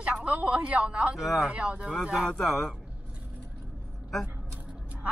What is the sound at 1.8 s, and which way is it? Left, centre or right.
Speech, centre.